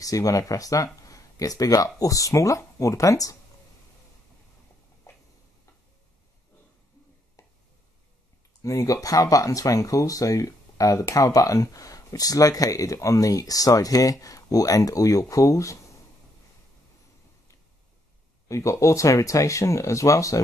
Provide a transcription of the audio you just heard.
See when I press that, it gets bigger or smaller, all depends. And then you've got power button to end calls. So the power button, which is located on the side here, will end all your calls. We've got auto rotation as well, so